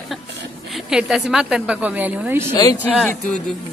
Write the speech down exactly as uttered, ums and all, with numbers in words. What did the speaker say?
Ele tá se matando pra comer ali um lanchinho. Antes de tudo,